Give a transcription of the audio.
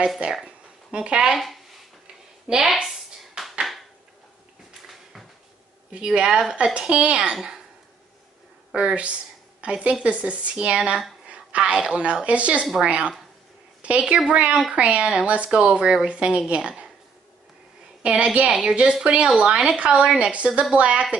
Right there. Okay? Next, if you have a tan, or I think this is sienna, I don't know, it's just brown. Take your brown crayon and let's go over everything again. And again, you're just putting a line of color next to the black that